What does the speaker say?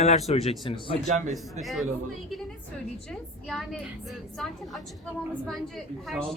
Neler söyleyeceksiniz? Can Bey, siz de şöyle alalım. Bununla ilgili ne söyleyeceğiz? Yani zaten açıklamamız bence her